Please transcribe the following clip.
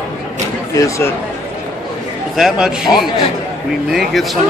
Is that with that much heat, we may get some.